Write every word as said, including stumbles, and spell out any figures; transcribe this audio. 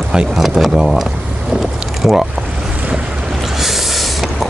はい、反対側。ほら。